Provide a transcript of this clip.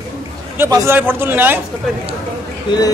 পাশে দাঁড়িয়ে ফটো তুলে নেয়।